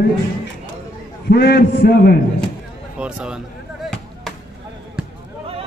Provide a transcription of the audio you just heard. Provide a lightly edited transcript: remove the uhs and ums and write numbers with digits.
4-7. 4-7.